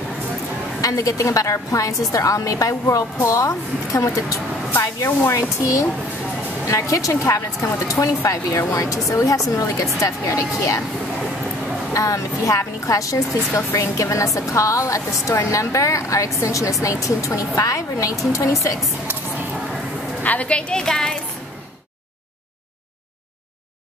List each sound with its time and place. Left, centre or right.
0.7 s a woman's voice: left
11.9 s a woman's voice: left
20.2 s a woman's voice: left